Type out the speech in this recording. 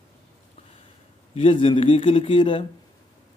ये ज़िंदगी की लकीर है।